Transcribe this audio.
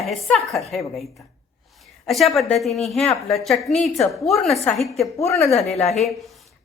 आहे साखर. हे बघा इथं अशा पद्धतीने हे आपलं चटणीचं पूर्ण साहित्य पूर्ण झालेलं आहे.